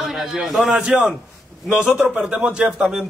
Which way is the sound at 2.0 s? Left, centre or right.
Centre.